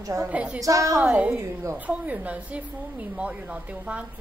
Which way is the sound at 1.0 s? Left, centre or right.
Centre.